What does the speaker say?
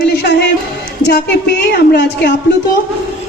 সাহেব, যাকে পেয়ে আমরা আজকে আপ্লুত।